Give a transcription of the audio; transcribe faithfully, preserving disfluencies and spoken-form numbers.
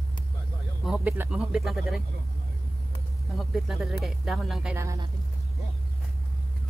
Manghukbit lang, manghukbit lang ta dire. Manghukbit lang ta dire kay dahon lang kailangan natin.